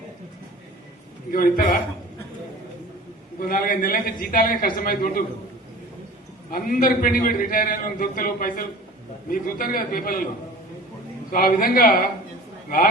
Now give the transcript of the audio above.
ఇంకో ఇస్తారా? ఇంకో 4-5 నెలలైతే జీతాలే కష్టమైతే ఉంటుంది. అందరు పెండింగ్ పెట్టి రిటైర్ అయిన దొరుకుతలేవు పైసలు. మీరు చూస్తారు కదా పేపర్లలో. సో ఆ విధంగా.